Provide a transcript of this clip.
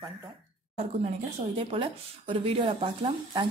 பண்ணிட்டோம் இருக்கும்னு நினைக்கிறேன். ஸோ இதே போல் ஒரு வீடியோவில் பார்க்கலாம். Thank.